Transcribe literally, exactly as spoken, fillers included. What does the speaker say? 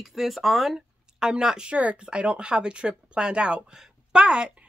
This on, I'm not sure because I don't have a trip planned out, but